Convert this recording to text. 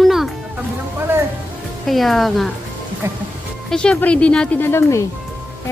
Na. Tabi lang pala eh. Kaya nga. Eh syempre, hindi natin alam eh.